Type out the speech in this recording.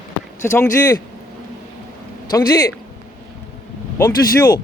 차 정지! 정지! 멈추시오!